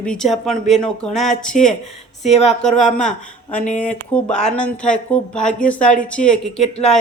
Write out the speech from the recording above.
બીજા પણ બહેનો ઘણા છે સેવા કરવામાં અને ખૂબ આનંદ થાય, ખૂબ ભાગ્યશાળી છે કે કેટલા.